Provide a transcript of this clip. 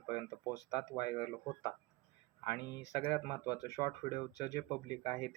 पर्यंत पोहोचतात, व्हायरल होतात. आणि सगळ्यात महत्त्वाचं, शॉर्ट व्हिडिओचं जे पब्लिक आहे.